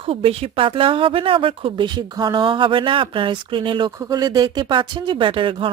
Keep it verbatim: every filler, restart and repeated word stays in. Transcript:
খুব বেশি পাতলা হবে না, আবার খুব বেশি ঘনও হবে না। আপনারা স্ক্রিনে লক্ষ্য করলে দেখতে পাচ্ছেন যে ব্যাটারের ঘন।